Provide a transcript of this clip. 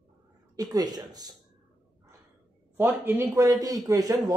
Equations. For inequality equation,